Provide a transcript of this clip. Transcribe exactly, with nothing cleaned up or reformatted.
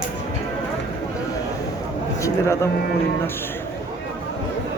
iki lirada bu boyunlar.